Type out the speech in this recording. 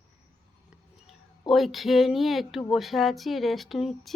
ওই খেয়ে নিয়ে একটু বসে আছি, রেস্ট নিচ্ছি।